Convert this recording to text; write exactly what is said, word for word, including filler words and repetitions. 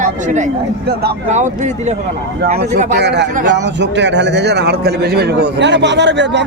সেটাই গাঁৱত বিড়ি দিলে হবে না। আমার চোখ টাকা আমার চোখ টাকা ঢালে দিয়েছে আর হাড় খালি বেশি বেশি করছে। বাজারে।